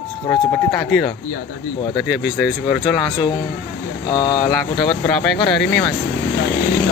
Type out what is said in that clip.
Sukorejo berarti tadi loh? Iya, tadi. Wah, tadi habis dari Sukorejo langsung laku dapat berapa ekor hari ini, Mas? Tadi.